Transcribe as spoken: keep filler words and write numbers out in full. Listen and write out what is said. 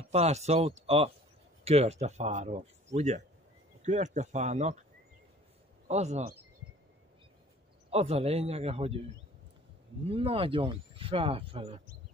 Pár szót a körtefáról, ugye? A körtefának az a, az a lényege, hogy ő nagyon felfele.